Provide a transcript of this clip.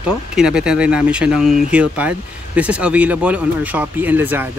To, kinabitan rin namin siya ng heel pad. This is available on our Shopee and Lazada.